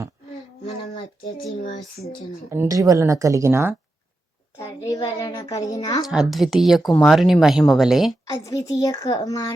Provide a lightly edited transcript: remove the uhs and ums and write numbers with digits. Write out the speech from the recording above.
మన మధ్య నివసించెను. తండ్రి వలన కలిగిన తండ్రి వలన కలిగిన అద్వితీయ కుమారుని మహిమ వలె అద్వితీయ కుమారుని.